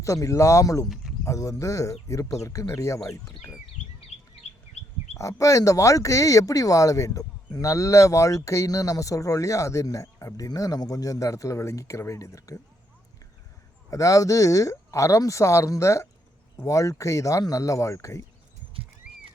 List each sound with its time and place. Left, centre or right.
0.0 s speech: left
5.1 s speech: left
13.9 s speech: left